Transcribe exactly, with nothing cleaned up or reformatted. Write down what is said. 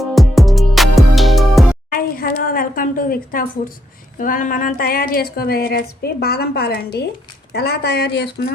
Hi, hello, welcome to Vikitha Foods. ఇవాళ మనం తయారు చేసుకోబోయే రెసిపీ బాదం పాలండి. ఎలా తయారు చేసుకున్నాం.